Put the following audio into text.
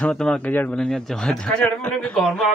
तुम्हारा कजड़ बोले नहीं अच्छा। कजड़ बोले घरमा।